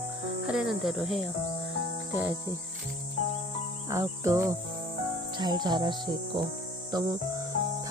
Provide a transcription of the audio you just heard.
하라는 대로 해요. 그래야지 아욱도 잘 자랄 수 있고 너무.